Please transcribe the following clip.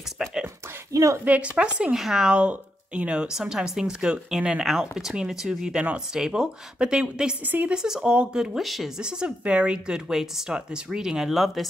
You know, they're expressing how, you know, sometimes things go in and out between the two of you. They're not stable, but they see, this is all good wishes. This is a very good way to start this reading. I love this.